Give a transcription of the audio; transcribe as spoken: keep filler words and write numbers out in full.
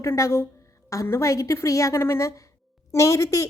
ഉണ്ടാകൂ. അന്ന് വൈകിട്ട് ഫ്രീ ആകണമെന്ന് നേരത്തെ.